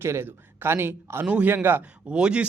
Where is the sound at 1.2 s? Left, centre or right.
Right.